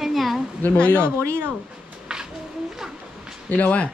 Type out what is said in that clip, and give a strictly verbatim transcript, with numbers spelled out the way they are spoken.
Nhà. Dẫn bố đi đâu? Bố đi đâu? Đi đâu à?